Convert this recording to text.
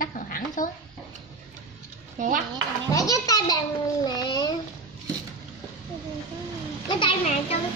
Cắt hẳn xuống. Ngon quá. Để cái tay bạn mẹ. Cái tay mẹ cho.